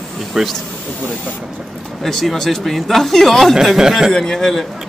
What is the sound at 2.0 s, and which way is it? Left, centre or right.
Speech, centre.